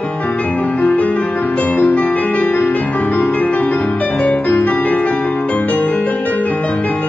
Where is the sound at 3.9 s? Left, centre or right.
Centre.